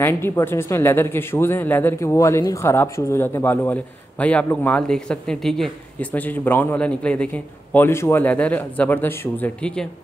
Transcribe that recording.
90% इसमें लेदर के शूज़ हैं, लेदर के वो वाले नहीं ख़राब शूज़ हो जाते हैं बालों वाले। भाई आप लोग माल देख सकते हैं, ठीक है। इसमें से जो ब्राउन वाला निकला ये देखें, पॉलिश हुआ लेदर, ज़बरदस्त शूज़ है, ठीक है।